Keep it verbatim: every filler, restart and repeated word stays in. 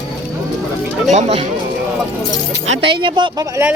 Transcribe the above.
Mama. Antayin niyo po. Papa-